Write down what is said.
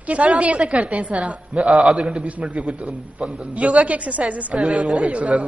कितनी देर तक करते हैं सर आप? मैं आधे घंटे 20 मिनट के कोई योगा की एक्सरसाइजेस कर रहे होते हैं।